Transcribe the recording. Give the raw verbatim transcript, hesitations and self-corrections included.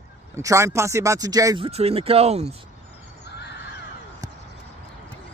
And try and pass it back to James between the cones.